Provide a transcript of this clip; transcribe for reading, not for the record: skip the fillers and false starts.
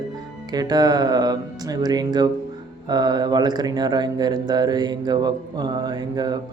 கேட்டால் இவர் எங்கள் வழக்கறிஞராக எங்கே இருந்தார், எங்கே.